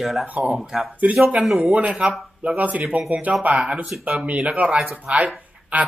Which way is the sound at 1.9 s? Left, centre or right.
Centre.